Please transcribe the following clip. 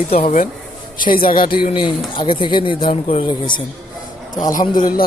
হবেন, সেই জায়গাটি উনি আগে থেকে নির্ধারণ করে রেখেছেন। তো আলহামদুলিল্লাহ।